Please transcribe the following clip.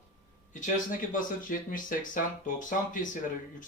İçerisindeki basınç 70, 80, 90 psi'lere.